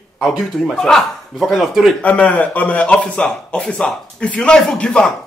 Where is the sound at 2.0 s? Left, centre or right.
Centre.